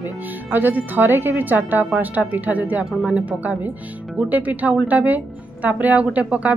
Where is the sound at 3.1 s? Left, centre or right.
Right.